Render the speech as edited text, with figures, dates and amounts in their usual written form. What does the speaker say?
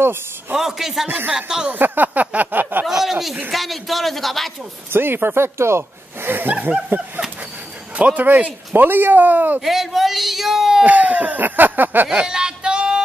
Ok, saludos para todos. Todos los mexicanos y todos los gabachos. Sí, perfecto. Otra vez, bolillos. ¡El bolillo! ¡El atol!